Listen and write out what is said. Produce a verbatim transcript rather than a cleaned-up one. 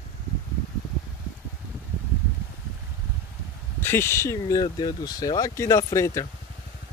Ixi, meu Deus do céu. Aqui na frente, ó.